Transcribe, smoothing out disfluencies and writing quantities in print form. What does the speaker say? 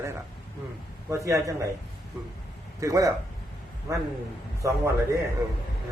ได้ล่ะ บ่เสียจังได ถึงไหมแล้ว มันสองงวดแล้วเด้ เออ